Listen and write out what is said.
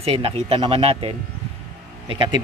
Kasi nakita naman natin, may